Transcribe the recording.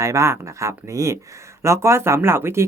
บ้างนะครับนี่แล้วก็สำหรับวิธี